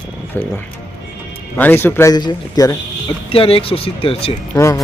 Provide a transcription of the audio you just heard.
ભાઈ વાહ. આની શું પ્રાઇસ છે અત્યારે? અત્યારે 170 છે. હા.